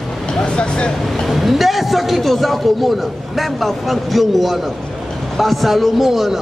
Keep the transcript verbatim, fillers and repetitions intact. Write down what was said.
Nde soki toza komona même ba Frank Diongo wana, basalomo wana.